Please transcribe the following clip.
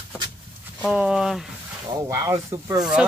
Oh. Oh wow, super rough.